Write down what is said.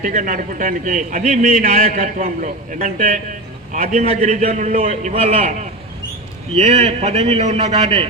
గట్టిగా నడపటానికి అది మీ నాయకత్వంలో. ఎందుకంటే ఆదిమ గిరిజనుల్లో ఇవాళ ఏ పదవిలో ఉన్నా కానీ.